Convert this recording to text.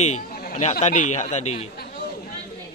Ini hak tadi, hak tadi.